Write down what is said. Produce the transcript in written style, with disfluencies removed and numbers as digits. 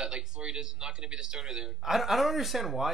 Like Florida's not going to be the starter there. I don't understand why.